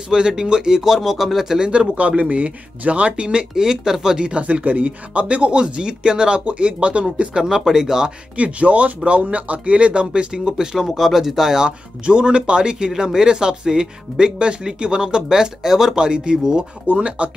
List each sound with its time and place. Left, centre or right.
0.3 s speech: right
0.8 s speech: centre
1.7 s speech: right
3.5 s speech: centre
4.3 s speech: right
6.4 s speech: right
7.5 s speech: centre
8.4 s speech: right
10.9 s speech: centre
12.0 s speech: right; by 16.0 s centre
16.0 s speech: right
16.8 s speech: right